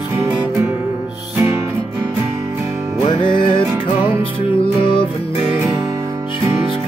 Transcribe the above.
Worse. When it comes to loving me, she's